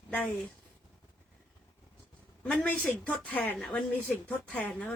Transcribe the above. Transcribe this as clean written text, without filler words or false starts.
ได้ มันไม่สิ่งทดแทนอ่ะ มันมีสิ่งทดแทนนะ